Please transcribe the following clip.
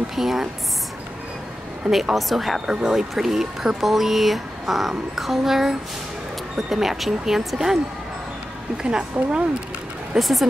Pants. And they also have a really pretty purpley color with the matching pants again. You cannot go wrong. This is an